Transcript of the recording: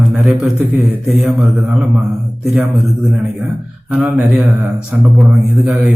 நிறைய பேர்த்துக்கு தெரியாமல் இருக்கிறதுனால தெரியாமல் இருக்குதுன்னு நினைக்கிறேன். அதனால் நிறைய சண்டை போடுறாங்க, எதுக்காக.